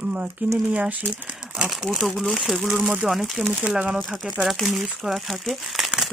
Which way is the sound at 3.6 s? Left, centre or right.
Centre.